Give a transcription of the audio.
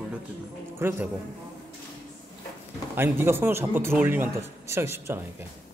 올려도 되나요? 그래도 되고. 아니, 네가 손으로 잡고 들어 올리면 더 칠하기 쉽잖아, 이게.